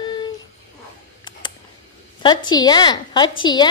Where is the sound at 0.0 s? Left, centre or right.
Centre.